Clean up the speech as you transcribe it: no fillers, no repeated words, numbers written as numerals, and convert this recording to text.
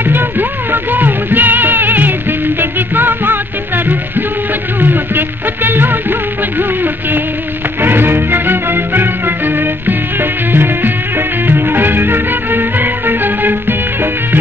घूम घूम के, जिंदगी को मौत करूं चूम चूम के, ओ चलूं झूम झूम के।